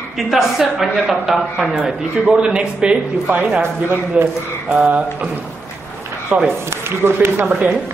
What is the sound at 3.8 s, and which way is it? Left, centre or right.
Speech, right.